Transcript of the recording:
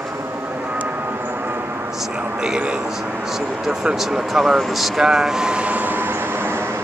See how big it is. See the difference in the color of the sky.